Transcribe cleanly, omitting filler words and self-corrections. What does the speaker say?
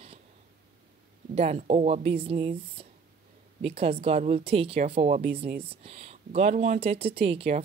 than our business, because God will take care of our business. God wanted to take care of